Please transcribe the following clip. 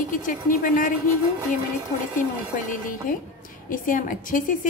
की चटनी बना रही हूँ। ये मैंने थोड़ी सी मूंगफली ली है, इसे हम अच्छे से।